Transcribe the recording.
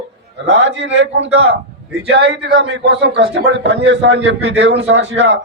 రాజీ లేకుండా నిజాయితీగా మీకోసం కష్టపడి పనిచేస్తా అని చెప్పి దేవుని సాక్షిగా.